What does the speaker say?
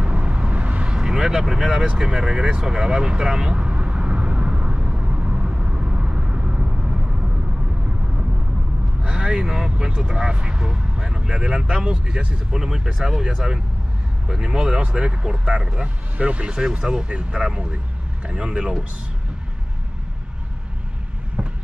Y no es la primera vez que me regreso a grabar un tramo. Ay, no, cuánto tráfico. Bueno, le adelantamos y ya si se pone muy pesado, ya saben, pues ni modo, le vamos a tener que cortar, ¿verdad? Espero que les haya gustado el tramo de Cañón de Lobos.